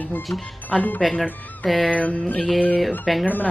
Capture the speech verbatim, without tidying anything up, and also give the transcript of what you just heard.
हूँ जी आलू बैंगन। ते ये बैंगन बना।